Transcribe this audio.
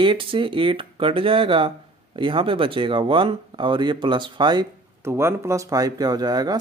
8 से 8 कट जाएगा, यहाँ पे बचेगा 1 और ये प्लस 5, तो 1 प्लस 5 क्या हो जाएगा?